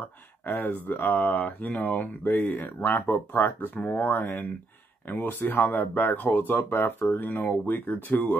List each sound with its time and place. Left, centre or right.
0.5 s speech: left